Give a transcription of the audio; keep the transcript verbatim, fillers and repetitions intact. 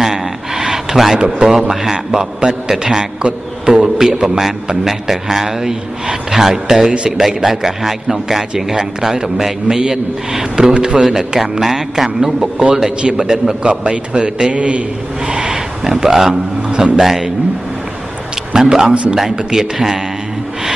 ថ្វាយពពកមហាបពិតតថាគតពោលពាក្យប្រមាណប៉ុណ្ណេះទៅហើយ ហើយទៅសេចក្តីក្តៅក្រហាយក្នុងការជាខាងក្រោយរមែងមាន ព្រោះធ្វើនៅកម្មណាកម្មនោះបុគ្គលដែលជាបណ្ឌិតមកគប្បីធ្វើទេណា។ ព្រះអង្គសម្ដែងបាន ព្រះអង្គសម្ដែងប្រគាថា។